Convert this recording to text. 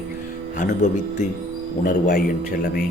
அனுபவித்து உணர்வாய் என் செல்லமே.